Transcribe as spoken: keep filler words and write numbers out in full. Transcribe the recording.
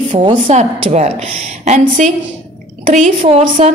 Fours are twelve. And see, three fours are.